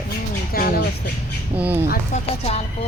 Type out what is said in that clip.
చాలా వస్తాయి. అటుపక్క చాలా.